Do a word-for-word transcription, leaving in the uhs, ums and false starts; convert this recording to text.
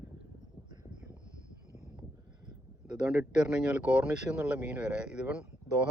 ഇതാണ്ട് ഇട്ട് എറിഞ്ഞു കഴിഞ്ഞാൽ കോർണിഷ് എന്നുള്ള മീൻ വരെ ഇതിവൻ ദോഹ.